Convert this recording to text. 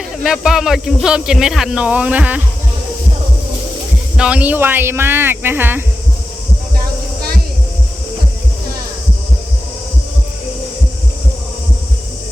แม่ป้อมบอกกินเพิ่มกินไม่ทันน้องนะคะ น้องนี่ไวมากนะคะ ดาวกินใกล้